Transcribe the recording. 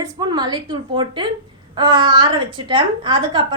Spoon மல்லித்தூள் போட்டு ஆற வச்சுட்டேன். அதுக்கப்புறம்.